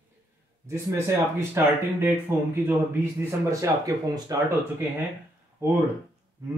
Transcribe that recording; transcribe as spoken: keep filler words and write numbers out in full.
जिसमें से आपकी starting date form की जो है बीस दिसंबर से आपके फॉर्म स्टार्ट हो चुके हैं और।